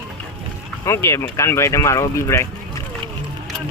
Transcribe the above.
શું કે કાનભાઈ, તમારો અભિપ્રાય?